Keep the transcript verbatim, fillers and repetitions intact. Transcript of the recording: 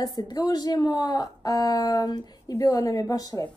Da se družimo um, i bilo nam je baš lepo.